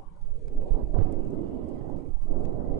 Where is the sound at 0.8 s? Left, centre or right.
Right.